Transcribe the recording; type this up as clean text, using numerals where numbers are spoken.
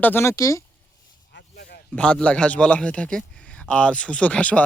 ওটার জন্য কি ভাদলা ঘাস বলা হয়ে থাকে। আর সুসো ঘাসও।